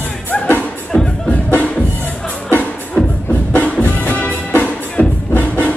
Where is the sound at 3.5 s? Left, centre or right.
Left.